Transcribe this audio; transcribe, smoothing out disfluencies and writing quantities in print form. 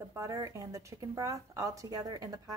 The butter and the chicken broth all together in the pot.